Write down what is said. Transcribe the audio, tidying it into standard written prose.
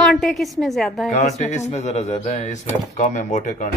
कांटे किस में ज्यादा है? कांटे इसमें जरा ज्यादा है, इसमें कम है, मोटे कांटे।